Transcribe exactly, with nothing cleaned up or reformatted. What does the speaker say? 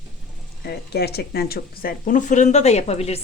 Evet, gerçekten çok güzel. Bunu fırında da yapabilirsiniz.